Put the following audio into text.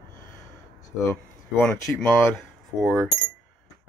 So if you want a cheap mod for